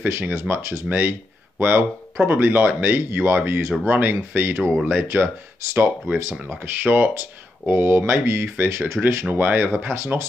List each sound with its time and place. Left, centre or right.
0.0 s speech: right
0.3 s speech: right
0.8 s speech: right
9.3 s speech: right
9.9 s speech: right